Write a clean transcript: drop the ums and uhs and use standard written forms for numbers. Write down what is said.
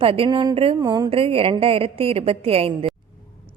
11/3/2025.